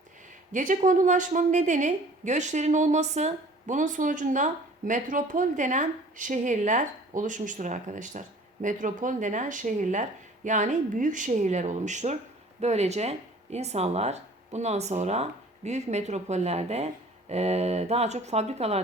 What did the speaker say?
Gecekondulaşmanın nedeni göçlerin olması, bunun sonucunda metropol denen şehirler oluşmuştur arkadaşlar. Metropol denen şehirler, yani büyük şehirler olmuştur. Böylece insanlar bundan sonra büyük metropollerde daha çok fabrikalar.